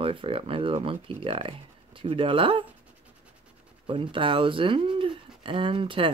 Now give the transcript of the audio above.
Oh, I forgot my little monkey guy. $2, 1,000, and 10.